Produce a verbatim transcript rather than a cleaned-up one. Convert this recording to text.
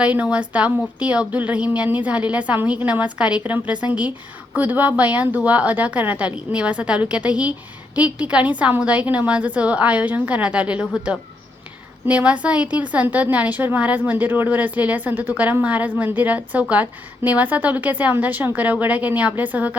सकाळी नऊ वाजता मुफ्ती अब्दुल रहीम यांनी झालेल्या सामूहिक नमाज कार्यक्रम प्रसंगी खुतबा, बयान, दुवा अदा करण्यात आली. नेवासा तालुक्यातही ठिकठिकाणी सामुदायिक नमाजचं आयोजन करण्यात आलेलं होतं. नेवासा येथील संत ज्ञानेश्वर महाराज मंदिर रोडवर असलेल्या संत तुकाराम महाराज मंदिरात चौकात नेवासा तालुक्याचे आमदार शंकरराव गडाख यांनी आपल्या सहकार.